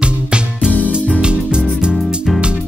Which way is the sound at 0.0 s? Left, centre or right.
Right.